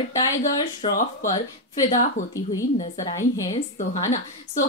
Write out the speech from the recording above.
Tiger Shroff पर फिदा होती हुई नजर आई हैं सुहाना।